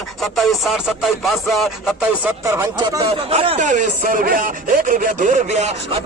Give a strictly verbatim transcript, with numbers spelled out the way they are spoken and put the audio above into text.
सत्तावीस साठ, सत्तावीस पासष्ट, सत्तावीस सत्तर, पंच्याहत्तर, अठ्ठावीस सौ रुपया, एक रुपया, दो रुपया.